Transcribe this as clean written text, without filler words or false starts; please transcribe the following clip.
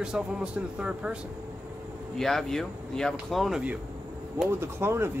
Yourself almost in the third person. You have you, and you have a clone of you. What would the clone of